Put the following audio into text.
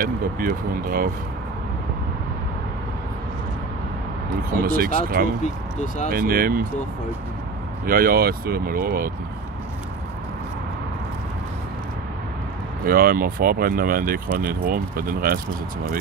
Papier vorne drauf. 0,6 Gramm NM. Ja, jetzt tue ich mal anwarten. Ja, immer vorbrennen werden die kann nicht haben, bei den reißen wir es jetzt mal weg.